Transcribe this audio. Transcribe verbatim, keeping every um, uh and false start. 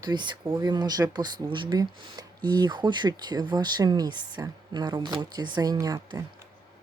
Військові, може, по службі, і хочуть ваше місце на роботі зайняти.